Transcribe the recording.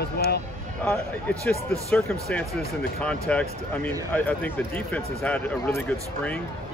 As well? It's just the circumstances and the context. I mean, I think the defense has had a really good spring.